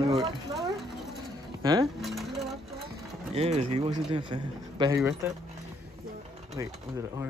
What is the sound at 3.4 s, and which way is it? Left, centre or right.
A man's voice, centre.